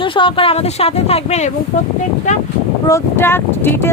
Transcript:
সহকারে আমাদের সাথে থাকবেন এবং প্রত্যেকটা প্রোডাক্ট ডিটেলস।